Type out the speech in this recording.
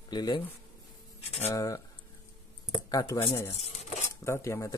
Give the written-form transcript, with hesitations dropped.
Keliling K2 nya ya, atau diameter.